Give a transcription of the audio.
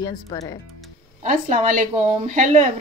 पर है। अस्सलाम वालेकुम, हेलो।